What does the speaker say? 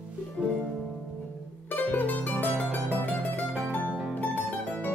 (no speech)